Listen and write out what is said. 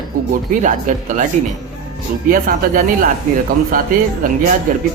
ગોઠવી રાજગઢ તલાટીને રૂપિયા 7,000ની લાંચની રકમ સાથે રંગેહાથ ઝડપી.